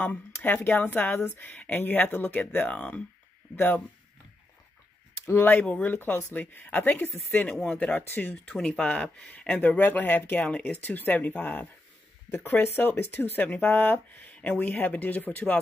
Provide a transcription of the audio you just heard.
Half a gallon sizes, and you have to look at the label really closely. I think it's the scented ones that are $2.25, and the regular half gallon is $2.75. The Crest soap is $2.75, and we have a digital for $2.